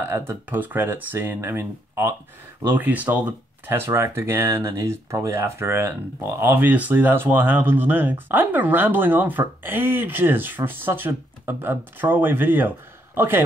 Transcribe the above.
At the post-credits scene. I mean, Loki stole the Tesseract again, and he's probably after it, and well, obviously that's what happens next. I've been rambling on for ages for such a throwaway video. Okay,